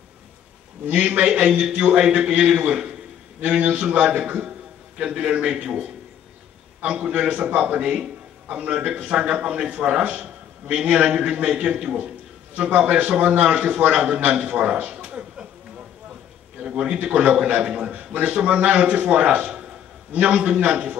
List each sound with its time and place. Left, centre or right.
0.8 s a man's voice: right
1.2 s a man's voice: centre
6.9 s a man's voice: centre
14.9 s a sound: centre
16.6 s a man's voice: centre